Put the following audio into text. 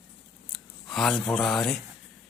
ஆள் போடாரு.